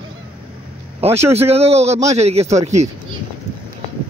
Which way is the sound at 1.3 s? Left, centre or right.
Right.